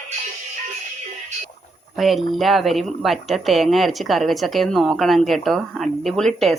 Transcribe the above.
അപ്പോൾ എല്ലാവരും വറ്റ തേങ്ങ അരച്ച് കറി വെച്ചൊക്കെ ഒന്ന് നോക്കണം കേട്ടോ. അടിപൊളി ടേസ്റ്റ്.